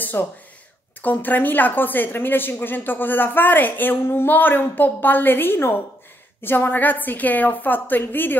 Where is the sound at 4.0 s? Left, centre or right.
Left.